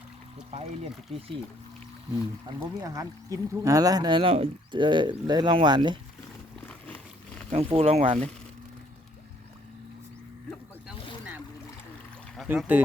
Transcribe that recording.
คือปลาเอเลี่ยนสปีชีส์ อันบ่มีอาหารกินทุก เอาละ ได้แล้ว ได้ลองหว่านดิ กังฟูลองหว่านดิ บักกังฟูหน้าบูด เพิ่งตื่น